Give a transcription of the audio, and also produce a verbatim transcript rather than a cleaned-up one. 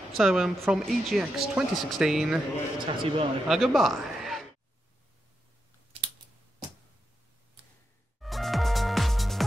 So um, from E G X twenty sixteen, Tatty bye. Uh, goodbye.